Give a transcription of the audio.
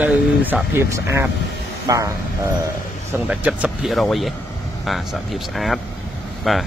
នៅសភាពស្អាតបាទសឹងតែ70%ឯងបាទសភាពស្អាតបាទ។